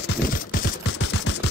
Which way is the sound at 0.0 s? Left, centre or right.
Left.